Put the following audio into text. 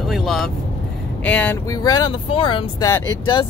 Love. And we read on the forums that it does